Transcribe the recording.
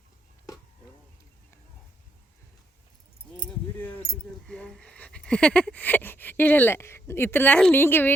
நீ என்ன வீடியோ எடுத்துக்கிட்டே இருப்பியா? இல்லை இல்லை, இத்தனை நாள் நீங்கள்.